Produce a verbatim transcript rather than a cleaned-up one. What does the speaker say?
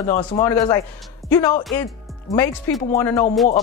Doing. Simone goes like, you know, it makes people want to know more.